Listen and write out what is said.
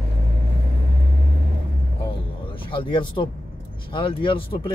الله شحال ديال stop، شحال ديال stop.